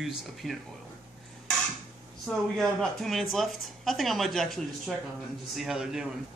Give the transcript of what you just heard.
Use a peanut oil. So we got about 2 minutes left. I think I might actually just check on it and just see how they're doing.